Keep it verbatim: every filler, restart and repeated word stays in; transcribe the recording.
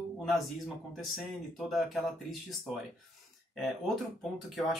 O nazismo acontecendo e toda aquela triste história. É, outro ponto que eu acho